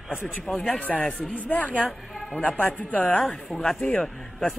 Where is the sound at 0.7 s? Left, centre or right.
Left.